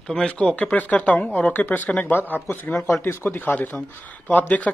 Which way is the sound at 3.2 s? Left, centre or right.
Left.